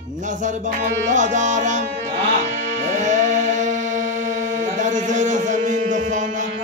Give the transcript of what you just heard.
نظر به مولا دارم، در زیر زمین بخوانم.